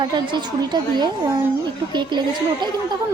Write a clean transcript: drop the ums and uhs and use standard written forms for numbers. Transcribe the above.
কাটার যে ছুরিটা দিয়ে একটু কেক লেগেছিলো, ওটাই কিন্তু তখন।